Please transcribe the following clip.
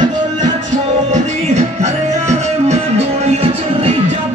बोला छोरी हरियाणा में गोलियां चल रही।